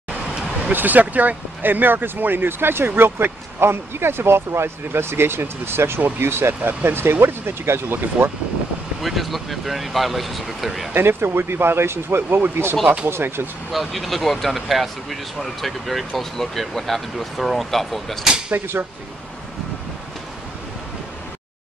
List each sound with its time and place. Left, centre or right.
0.7 s speech: right
9.0 s speech: centre
11.0 s speech: right
12.2 s speech: right
12.8 s speech: right
13.1 s speech: right
13.7 s speech: centre